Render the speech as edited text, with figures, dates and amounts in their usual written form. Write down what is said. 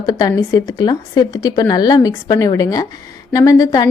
தண்ணி சேர்த்துக்கலாம். சேர்த்துட்டு இப்போ நல்லா மிக்ஸ் பண்ணி விடுங்க. நம்ம இந்த தண்ணி